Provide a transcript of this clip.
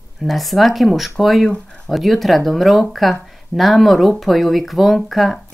Na svakemu škoju, od jutra do mroka, namor upoj uvik vonka.